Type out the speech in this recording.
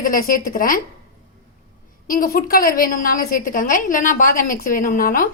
இதில் சேர்த்துக்கிறேன். நீங்கள் ஃபுட் கலர் வேணும்னாலும் சேர்த்துக்கோங்க, இல்லைனா பாதாம் மிக்ஸ் வேணும்னாலும்.